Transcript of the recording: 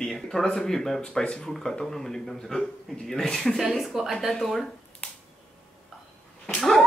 है। थोड़ा सा भी मैं स्पाइसी फूड खाता हूँ ना, मुझे एकदम से चल इसको आधा तोड़।